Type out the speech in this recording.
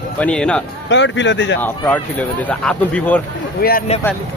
पनि हैन, proud feel हुँदैछ। Proud feel हुँदैछ, आत्मविभोर। We are Nepali.